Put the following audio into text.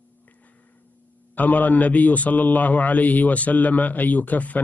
أمر النبي صلى الله عليه وسلم أن يكفن.